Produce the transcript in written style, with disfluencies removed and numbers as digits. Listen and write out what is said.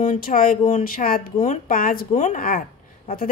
6 গুণ 7 গুণ 5 গুণ 8, অর্থাৎ।